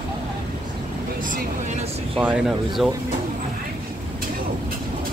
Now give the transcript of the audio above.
Faena Resort.